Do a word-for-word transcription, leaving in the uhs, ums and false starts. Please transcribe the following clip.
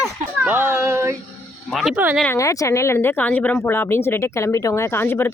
பாய். இப்போ வந்து நாங்கள் சென்னையிலேருந்து காஞ்சிபுரம் போகலாம் அப்படின்னு சொல்லிட்டு கிளம்பிட்டோங்க. காஞ்சிபுரத்துக்கு.